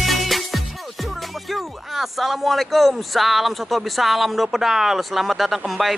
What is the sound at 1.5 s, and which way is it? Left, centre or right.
Speech, centre.